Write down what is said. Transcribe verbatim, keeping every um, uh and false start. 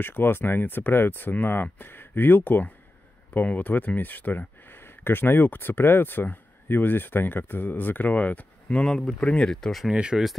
Очень классные, они цепляются на вилку. По-моему, вот в этом месте, что ли. Конечно, на вилку цепляются, и вот здесь вот они как-то закрывают. Но надо будет примерить, потому что у меня еще эс.